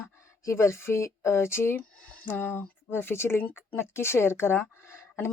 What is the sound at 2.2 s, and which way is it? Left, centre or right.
Speech, left.